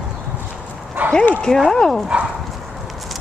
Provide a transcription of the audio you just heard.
There you go.